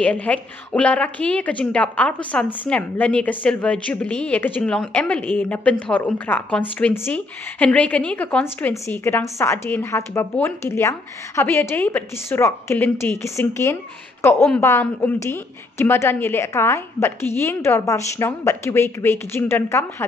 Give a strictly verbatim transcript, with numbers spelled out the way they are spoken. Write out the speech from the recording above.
L Hek ularaki ke jingdap arpusan snem lani ke Silver Jubilee ye ke jinglong M L A na Pynthorumkhrah constituency Henry kani ke constituency kedang saadin hakibabun kiliang habia dei bat ki surok ki linti ki singkin ko umbam umdi ki madan yele kai bat ki ying dor bar shnong bat ki we ki we ki jingdan kam.